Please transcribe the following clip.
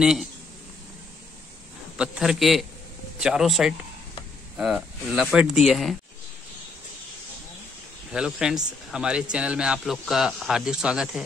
ने पत्थर के चारों साइड लपेट दिया है। हेलो फ्रेंड्स, हमारे चैनल में आप लोग का हार्दिक स्वागत है।